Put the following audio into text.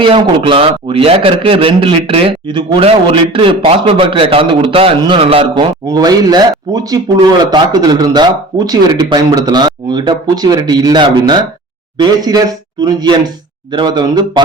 கொடுக்கலாம். ஒரு ஏக்கருக்கு 2 லிட்டரு. இது கூட 1 litre phospho bacteria கலந்து கொடுத்தா இன்னும் நல்லா இருக்கும். உங்க வயல்ல பூச்சி புழுவோட தாக்குதல் இருந்தா பூச்சி விரட்டி பயன்படுத்தலாம். உங்ககிட்ட பூச்சி விரட்டி இல்ல அப்படின்னா பேசிலஸ் துரிஞ்சியன்ஸ் திரவத்தை வந்து